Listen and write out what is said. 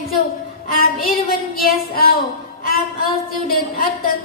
Trung. I'm 11 years old. I'm a student at Tân.